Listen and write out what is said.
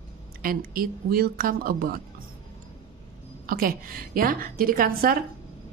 And it will come about. Oke, ya. Jadi Cancer,